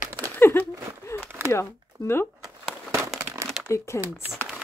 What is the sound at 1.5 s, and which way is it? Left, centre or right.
Speech, left.